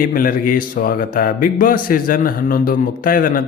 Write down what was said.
ನಿಮ್ಮೆಲ್ಲರಿಗೆ ಸ್ವಾಗತ. Big boss season 11 ಮುಕ್ತಾಯದ.